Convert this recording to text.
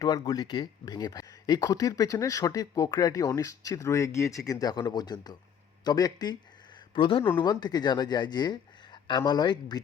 নেটওয়ার্কগুলিকে ভেঙে ফেলে। এই ক্ষতির পেছনে সঠিক প্রক্রিয়াটি অনিশ্চিত রয়ে গিয়েছে কিন্তু এখনও পর্যন্ত। তবে একটি প্রধান অনুমান থেকে জানা যায় যে অ্যামালয়েড।